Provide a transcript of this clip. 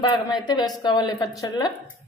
భాగం అయితే వేసుకోవాలి పచ్చళ్ళలో.